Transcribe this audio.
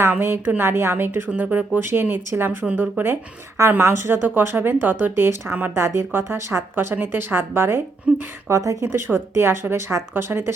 আমি একটু নাড়িয়ে আমি একটু সুন্দর করে কষিয়ে নিচ্ছিলাম সুন্দর করে। আর মাংস যত কষাবেন তত টেস্ট, আমার দাদির কথা, স্বাদ কষানিতে স্বাদ বাড়ে। কথা কিন্তু সত্যি, আসলে স্বাদ কষানিতে।